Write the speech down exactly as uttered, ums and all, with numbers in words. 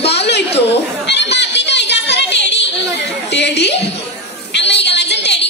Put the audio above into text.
ভালোই তো। আরে বাদ দি তো, এই যাত্রা টেডি। টেডি? আমি গেল একজন টেডি।